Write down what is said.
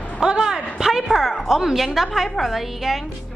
Oh my god，Piper，我唔認得 Piper 啦已經。